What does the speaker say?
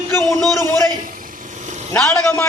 300 முறை நாடகமா.